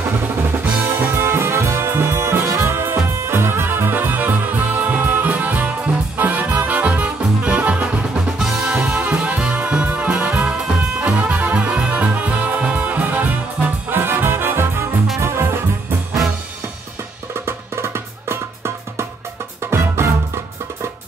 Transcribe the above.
(no speech)